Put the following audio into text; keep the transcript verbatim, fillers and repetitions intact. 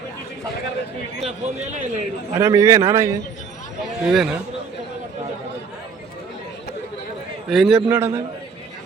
అరే, మీవేనా? నా ఇవి మీవేనా? ఏం చెప్పినాడు అన్న?